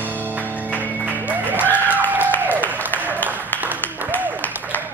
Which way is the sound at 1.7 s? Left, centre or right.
Right.